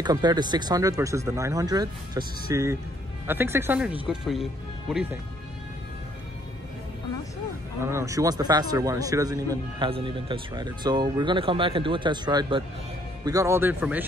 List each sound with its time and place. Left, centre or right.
0.0 s a man's voice: centre
7.8 s a man's voice: centre